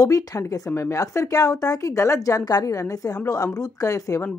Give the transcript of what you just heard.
वो भी ठंड के समय में। अक्सर क्या होता है कि गलत जानकारी रहने से हम लोग अमरूद का सेवन